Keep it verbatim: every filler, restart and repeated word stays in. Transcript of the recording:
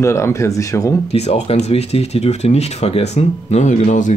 Ampere Sicherung. Die ist auch ganz wichtig, die dürft ihr nicht vergessen. Ne? Genauso.